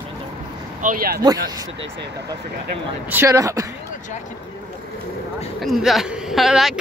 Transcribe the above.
Oh yeah, the nuts that they saved up. I forgot. Never mind. Shut up. You know that Jack and That.